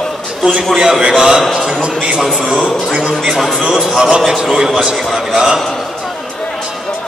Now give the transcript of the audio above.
또지코리아 외관 김은비 선수 4번 매트로 이동하시기 바랍니다.